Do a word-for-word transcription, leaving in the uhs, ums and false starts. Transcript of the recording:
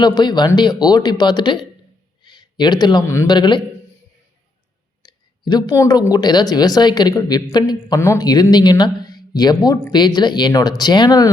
போய் வண்டியை ஓட்டி பார்த்துட்டு எடுத்துடலாம் நண்பர்களே. இது போன்ற உங்கள்கிட்ட ஏதாச்சும் விவசாய கருவிகள் விற்பனை பண்ணோன்னு இருந்தீங்கன்னா எபோட் பேஜில் என்னோடய சேனல்.